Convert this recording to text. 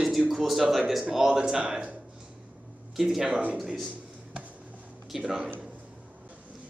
Do cool stuff like this all the time. Keep the camera on me, please. Keep it on me.